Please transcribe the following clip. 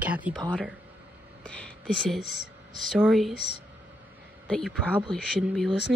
Kathy Potter. This is Stories That You Probably Shouldn't Be Listening.